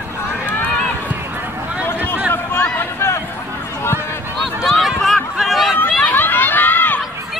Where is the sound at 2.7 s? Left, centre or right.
Left.